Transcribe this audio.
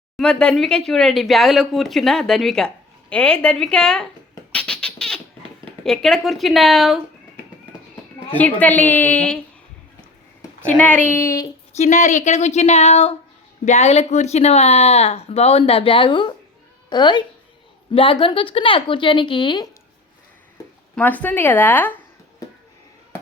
మా ధన్విక చూడండి, బ్యాగులో కూర్చున్నా ధన్విక. ఏ ధన్విక, ఎక్కడ కూర్చున్నావు? చిత్తల్లి, చిన్నారి, చిన్నారి ఎక్కడ కూర్చున్నావు? బ్యాగులో కూర్చున్నావా? బాగుందా బ్యాగు? ఓయ్, బ్యాగ్ కొనుక్కొచ్చుకున్నా కూర్చోనికి? మస్తుంది కదా.